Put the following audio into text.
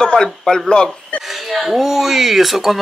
Para el vlog. Uy, eso cuando.